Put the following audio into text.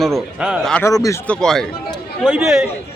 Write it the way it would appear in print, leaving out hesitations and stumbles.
15। হ্যাঁ। 18-20 তো কয়। কইবে।